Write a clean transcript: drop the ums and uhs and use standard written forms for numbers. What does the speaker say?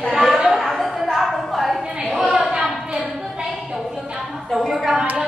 Cái này chỉ vô trong, bây giờ mình cứ lấy cái trụ vô trong. Trụ vô trong.